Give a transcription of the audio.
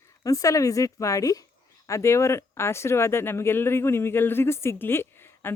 ಒಂದು ಸಲ ವಿಸಿಟ್ ಮಾಡಿ. ಆ ದೇವರ ಆಶೀರ್ವಾದ ನಮಗೆಲ್ಲರಿಗೂ ನಿಮಗೆಲ್ಲರಿಗೂ ಸಿಗಲಿ.